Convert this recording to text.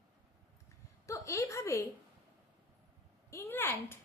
তো এইভাবে ইংল্যান্ড।